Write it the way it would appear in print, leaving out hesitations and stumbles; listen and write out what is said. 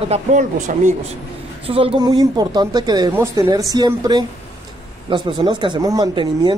Guardapolvos, amigos. Eso es algo muy importante que debemos tener siempre las personas que hacemos mantenimiento.